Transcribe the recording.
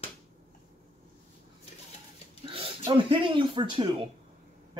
I'm hitting you for 2.